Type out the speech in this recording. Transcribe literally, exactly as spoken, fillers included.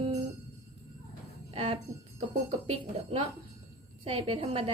อ่ากระปุกกระปิกดอกเนาะ ใส่ไปธรรมดา.